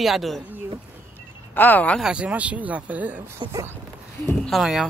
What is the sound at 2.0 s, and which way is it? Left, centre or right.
Speech, centre.